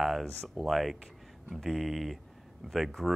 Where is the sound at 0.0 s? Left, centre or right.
Centre.